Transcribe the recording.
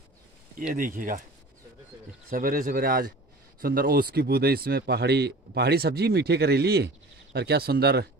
ये देखिएगा सवेरे सवेरे आज सुंदर ओस की बूंदें इसमें, पहाड़ी पहाड़ी सब्जी मीठे करेली और क्या सुंदर।